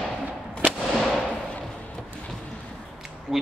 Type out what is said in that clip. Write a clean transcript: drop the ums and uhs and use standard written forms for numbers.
We